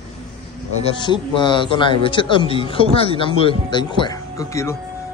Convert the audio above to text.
Con súp con này với chất âm thì không khác gì 50, đánh khỏe cực kỳ luôn.